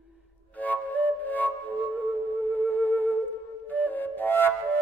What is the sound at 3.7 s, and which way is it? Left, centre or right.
Flute, left.